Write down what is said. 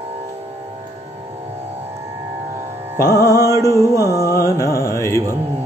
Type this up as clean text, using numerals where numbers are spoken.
പാടുവാനായി.